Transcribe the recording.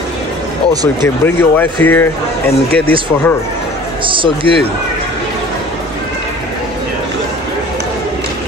Also, you can bring your wife here and get this for her. So good.